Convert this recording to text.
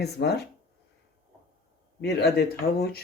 Var. Bir adet havuç.